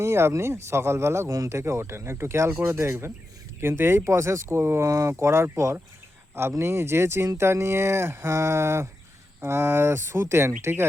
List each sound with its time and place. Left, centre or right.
0.0 s speech: right
2.5 s speech: right
2.7 s speech: right